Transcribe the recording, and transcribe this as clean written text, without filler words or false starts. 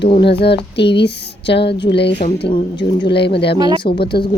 2023च्या जुलै something, जून जुलैमध्ये आम्ही सोबतच.